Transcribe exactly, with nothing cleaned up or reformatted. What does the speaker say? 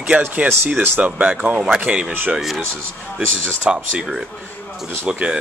You guys can't see this stuff back home. I can't even show you. This is this is just top secret. We'll just look at it.